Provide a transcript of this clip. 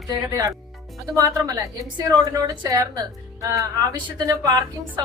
പ്രത്യേകതയാണ്. അതുമാത്രമല്ല, MC റോഡിനോട് ചേർന്ന് ആവശ്യത്തിന് പാർക്കിംഗ്.